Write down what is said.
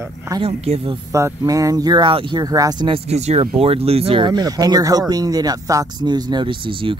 I don't give a fuck, man. You're out here harassing us because you're a bored loser. No, I'm in a public park. And you're hoping that Fox News notices you.